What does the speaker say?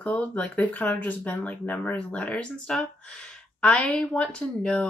Like they've kind of just been like numbers, letters and stuff. I want to know.